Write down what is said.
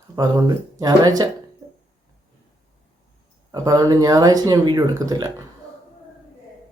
അപ്പോൾ അതുകൊണ്ട് ഞായറാഴ്ച ഞാൻ വീഡിയോ എടുക്കത്തില്ല.